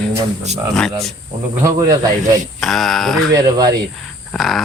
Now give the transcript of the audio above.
নিমন্ত্রণ, আপনারা অনুগ্রহ করে যাইবেন গরিবের বাড়ি।